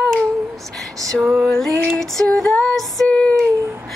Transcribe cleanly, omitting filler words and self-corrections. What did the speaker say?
Surely to the sea.